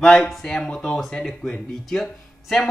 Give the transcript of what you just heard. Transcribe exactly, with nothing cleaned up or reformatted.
Vậy xe mô tô sẽ được quyền đi trước. Xe.